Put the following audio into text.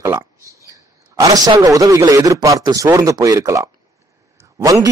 அரசாங்க உதவிகளை எதிர்பார்த்து சோர்ந்து போயிருக்கலாம். வங்கி.